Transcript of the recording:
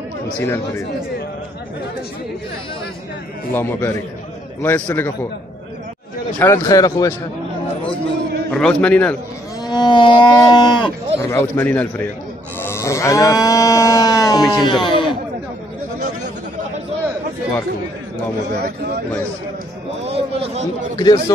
50,000 ريال. اللهم بارك، الله ييسر لك أخويا. شحال هاد الخير أخويا؟ شحال؟ 84,000. 84,000 ريال، 4200 درهم. تبارك الله، اللهم بارك، الله يسر. كدير.